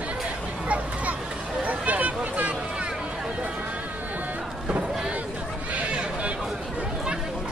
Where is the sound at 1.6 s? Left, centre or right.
Right.